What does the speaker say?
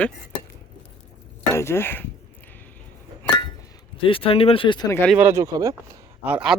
এই যে যে স্থানে নেবেন সেই স্থানে গাড়ি ভাড়া যোগ হবে। আর।